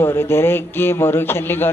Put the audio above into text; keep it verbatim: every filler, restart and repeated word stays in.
धेरै गेमहरू खेल्ने।